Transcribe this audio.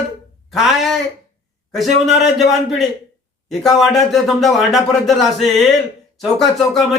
काय आहे? कसे होणार आहे जवान पिढी? एका वार्डात जर समजा वार्डापर्यंत जर असेल, चौका चौकामध्ये.